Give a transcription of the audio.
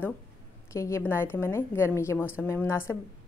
दो कि ये बनाए थे मैंने गर्मी के मौसम में। मुनासिब।